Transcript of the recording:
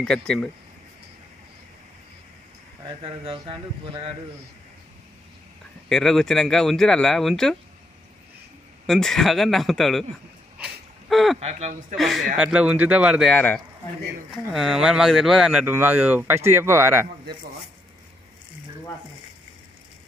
వచ్చిండు. చదువుతాడు పొలగాడు. ఎర్రగుచ్చినాక ఉంచురల్లా ఉంచు ఉంచురాగా నవ్వుతాడు. అట్లా ఉంచితే పడతాయారా? మరి మాకు తెలియదు అన్నట్టు, మాకు ఫస్ట్ చెప్పవారా?